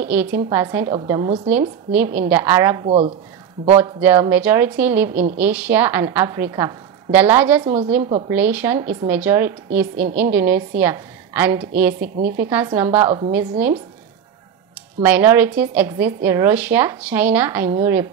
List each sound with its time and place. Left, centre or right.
0.0 s a woman's voice: centre
1.5 s a woman's voice: centre
7.6 s a woman's voice: centre
8.3 s a woman's voice: centre
15.0 s a woman's voice: centre